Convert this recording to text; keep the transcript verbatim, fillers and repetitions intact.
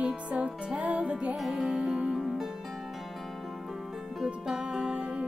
So tell the game goodbye.